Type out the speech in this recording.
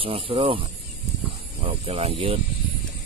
Mas Bro. Oke, lanjut.